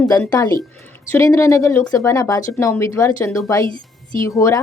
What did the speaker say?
દંતાલી, સુરેન્દ્રનગર લોકસભાના ભાજપના ઉમેદવાર ચંદુભાઈ સિહોરા.